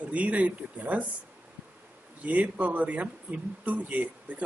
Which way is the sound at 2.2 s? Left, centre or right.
Right.